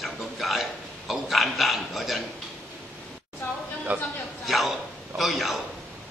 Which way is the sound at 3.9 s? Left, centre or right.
Right.